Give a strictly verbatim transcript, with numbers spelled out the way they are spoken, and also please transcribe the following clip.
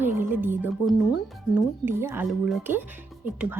হয়ে গেলে দিয়ে দেবো নুন। নুন দিয়ে আলুগুলোকে একটু।